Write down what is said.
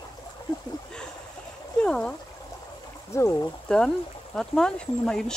Ja. So, dann, warte mal, ich muss noch mal eben.